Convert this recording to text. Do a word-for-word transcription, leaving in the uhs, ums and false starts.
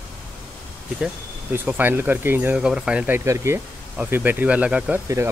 ठीक है। तो इसको फाइनल करके इंजन का cover final tight करके और फिर बैटरी वायर लगा कर फिर।